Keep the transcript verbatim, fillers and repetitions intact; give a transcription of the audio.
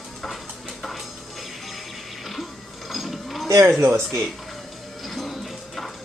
There is no escape.